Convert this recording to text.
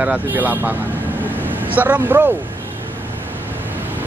Garasi di lapangan. Serem, bro.